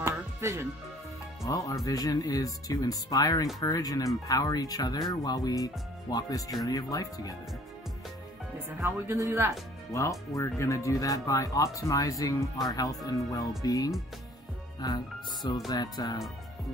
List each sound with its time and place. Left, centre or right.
0.0 s music: right
1.4 s speech: left
6.6 s speech: left
8.8 s speech: right
9.9 s speech: left